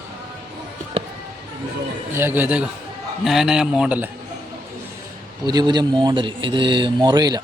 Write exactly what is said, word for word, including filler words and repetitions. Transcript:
देखो देखो, नया नया मॉडल है, പുതിയ പുതിയ മോഡൽ. ഇത് മൊറയില.